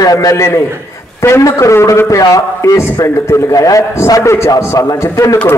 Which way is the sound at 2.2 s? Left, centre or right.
Left.